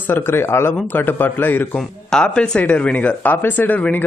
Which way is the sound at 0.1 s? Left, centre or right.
Left.